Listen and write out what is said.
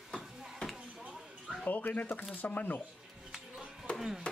Okay na ito kasi sa manok.